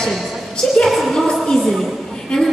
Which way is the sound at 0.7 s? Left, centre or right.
Centre.